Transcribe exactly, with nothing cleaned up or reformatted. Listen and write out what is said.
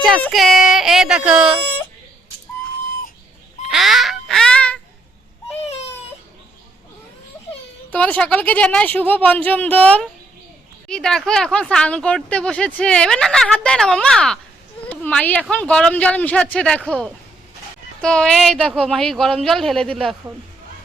আজকে এই দেখো, তোমাদের সকলকে জানাই শুভ পঞ্চম দোল। কি দেখো এখন স্নান করতে বসেছে। এবার না না হাত দেয় না মামা। মাই এখন গরম জল মিশাচ্ছে দেখো। তো এই দেখো মাহি গরম জল ঢেলে দিল এখন।